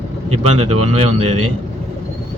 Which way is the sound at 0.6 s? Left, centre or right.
Right.